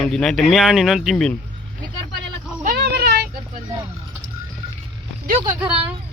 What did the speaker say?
नाही तर मी आणि ना तिंबीन. मी करपाल्याला खाऊ. बरोबर आहे. देऊ का घरा?